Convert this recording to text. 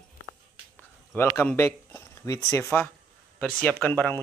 Welcome back with Seva. Persiapkan barang.